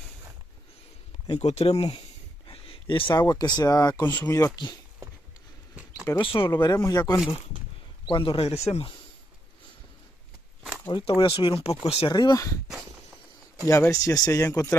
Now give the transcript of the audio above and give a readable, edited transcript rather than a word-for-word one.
Encontremos esa agua que se ha consumido aquí. Pero eso lo veremos ya cuando regresemos. Ahorita voy a subir un poco hacia arriba y a ver si hacia allá encontramos.